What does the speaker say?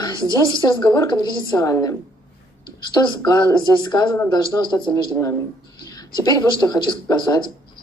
Здесь все разговоры конфиденциальны. Что здесь сказано, должно остаться между нами. Теперь вот что я хочу сказать.